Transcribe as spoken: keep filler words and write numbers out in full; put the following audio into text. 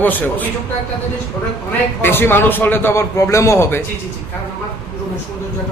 অবশ্যই, অবশ্যই। অভিযোগটা একটা জিনিস অনেক অনেক বেশি মানুষ হলে তো আবার প্রবলেমও হবে। জি জি জি কারণ আমার রুমের সৌন্দর্যটা।